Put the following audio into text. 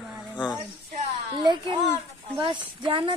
हाँ। लेकिन बस जाना।